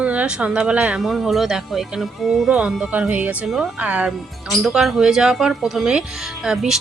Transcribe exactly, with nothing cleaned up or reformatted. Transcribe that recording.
সন্ধ্যাবেলা এমন হলো, দেখো এখানে পুরো অন্ধকার হয়ে গেছিলো। আর অন্ধকার হয়ে যাওয়ার পর প্রথমে বৃষ্টি।